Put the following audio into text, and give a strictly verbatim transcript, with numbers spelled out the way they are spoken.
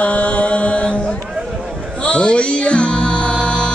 Oh yeah.